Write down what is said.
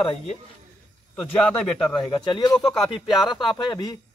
रहिए तो ज्यादा बेटर रहेगा। चलिए दोस्तों, काफी प्यारा सांप है, अभी।